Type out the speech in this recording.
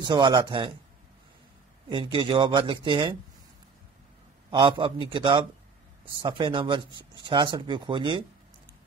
सवालात हैं, इनके जवाब लिखते हैं। आप अपनी किताब सफ़े नंबर 66 पे खोलिए।